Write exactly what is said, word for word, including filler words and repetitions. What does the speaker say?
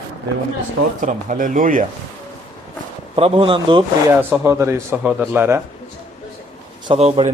దేవునికి స్తోత్రం, హల్లెలూయా. ప్రభునందు ప్రియ సహోదరి సహోదరులారా, చదవబడిన.